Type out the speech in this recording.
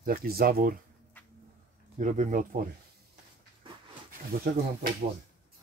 Jakiś zawór i robimy otwory. A do czego nam te otwory?